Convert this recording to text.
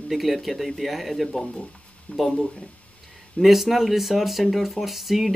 Declare किया दिया है as a bamboo है। National research centre for seed